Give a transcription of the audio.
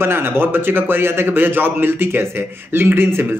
बनाना। बहुत बच्चे का क्वेरी आता है कि भैया जॉब मिलती कैसे है, लिंक्डइन से मिलती।